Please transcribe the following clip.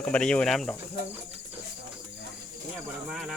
ก็บ่ได้อยู่นำดอก เมียบ่ได้มานำ